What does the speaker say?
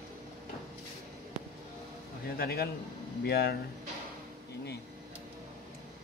Maksudnya tadi kan biar ini.